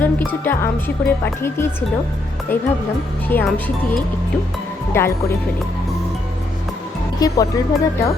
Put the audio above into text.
কিছুটা আমশি করে পাঠিয়ে দিয়েছিল, তাই ভাবলাম সেই আমশি দিয়েই একটু ডাল করে ফেলি। এদিকে পটল ভাজাটাও।